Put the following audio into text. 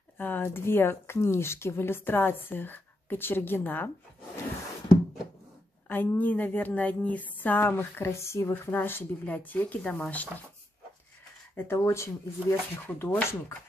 Две книжки в иллюстрациях Кочергина. Они, наверное, одни из самых красивых в нашей библиотеке домашней. Это очень известный художник.